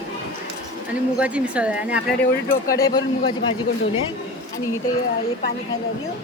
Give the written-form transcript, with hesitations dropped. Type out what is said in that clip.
आणि मुगाची मिसळ आहे. आणि आपल्याकडे एवढी कढई भरून मुगाची भाजी करून ठेवली आहे. आणि इथे हे पाणी खायला आली.